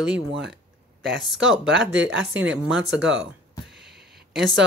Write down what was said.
Really want that sculpt, but I seen it months ago. And so